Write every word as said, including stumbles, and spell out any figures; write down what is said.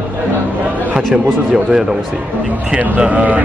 它全部是只有这些东西。今天的。